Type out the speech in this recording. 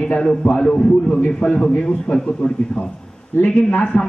डालो, पालो, फूल हो गए, फल हो गए, उस फल को तोड़ के खाओ। लेकिन ना।